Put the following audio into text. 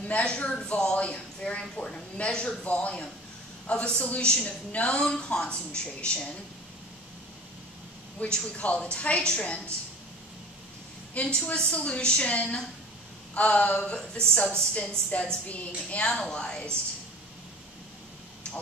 Measured volume, very important, a measured volume of a solution of known concentration, which we call the titrant, into a solution of the substance that's being analyzed.